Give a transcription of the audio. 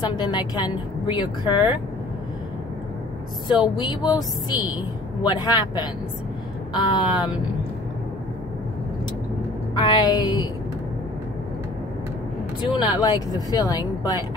Something that can reoccur. So we will see what happens. I do not like the feeling, but